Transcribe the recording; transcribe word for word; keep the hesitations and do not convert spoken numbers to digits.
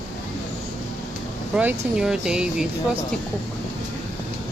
Brighten your day with Frosty Coke.